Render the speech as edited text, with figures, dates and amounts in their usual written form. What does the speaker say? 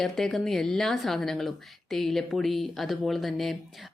ചേർത്തേക്കുന്ന എല്ലാ സാധനങ്ങളും, തേയിലപ്പൊടി, അതുപോലെ തന്നെ.